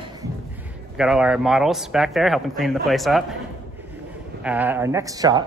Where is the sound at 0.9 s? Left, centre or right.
Centre.